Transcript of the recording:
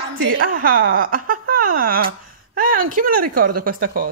Sì, ah, ah, ah, ah. Anch'io me la ricordo questa cosa.